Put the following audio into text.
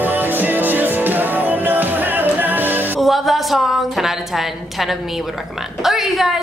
Love that song. 10 out of 10. 10 of me would recommend. Alright, you guys,